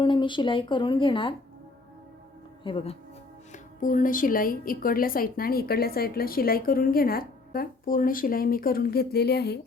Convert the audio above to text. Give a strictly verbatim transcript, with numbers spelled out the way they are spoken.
पूर्ण मी शिलाई करून घेणार. हे बघा, पूर्ण शिलाई इकडल्या साईडनं आणि इकडल्या साईडला शिलाई करून घेणार. बघा, पूर्ण शिलाई मी करून घेतलेली आहे.